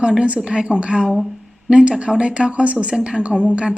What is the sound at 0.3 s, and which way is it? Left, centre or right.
A woman's voice, right.